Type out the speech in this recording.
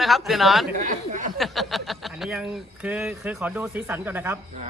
นะครับเสี่ยหนอน อันนี้ยังคือขอดูสีสันก่อนนะครับ